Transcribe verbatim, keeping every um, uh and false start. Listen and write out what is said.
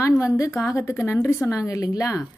வந்து காகத்துக்கு நன்றி சொன்னாங்க இல்லைங்களா?